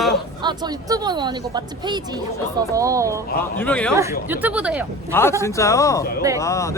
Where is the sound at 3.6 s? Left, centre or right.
Centre.